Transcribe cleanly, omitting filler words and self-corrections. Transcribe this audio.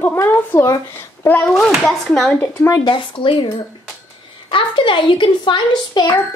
Put mine on the floor, but I will desk mount it to my desk later. After that, you can find a spare